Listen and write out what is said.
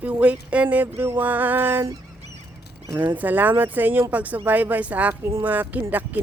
Weekend, everyone. Salamat sa inyong pagsubaybay sa aking mga kindak.